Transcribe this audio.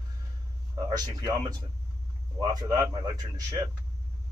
RCMP Ombudsman. Well, after that, my life turned to shit.